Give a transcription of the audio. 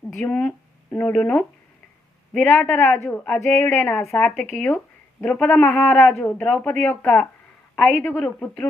ద్యుమ్నుడును, విరాటరాజు అజేయుడైన సాత్యకియు, ద్రుపద మహారాజు ద్రౌపది యొక్క ఐదుగురు పుత్రులు.